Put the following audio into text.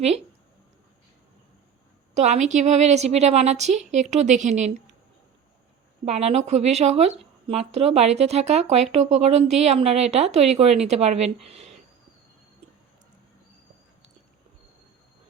তো আমি কিভাবে রেসিপিটা বানাচ্ছি একটু দেখে নিন। বানানো খুবই সহজ, মাত্র বাড়িতে থাকা কয়েকটা উপকরণ দিয়ে আপনারা এটা তৈরি করে নিতে পারবেন।